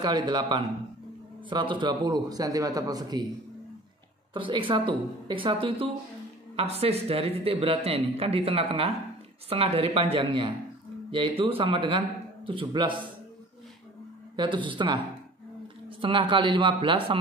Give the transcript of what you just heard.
kali 8, 120 cm persegi. Terus X1 itu absis dari titik beratnya ini, kan di tengah-tengah, setengah dari panjangnya, yaitu sama dengan 17, ya 7,5. Setengah kali 15 sama